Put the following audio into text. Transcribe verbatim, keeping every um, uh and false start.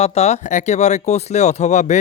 পাতা একেবারে কচলে অথবা।